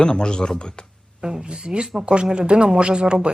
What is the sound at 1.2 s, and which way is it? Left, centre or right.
Speech, right.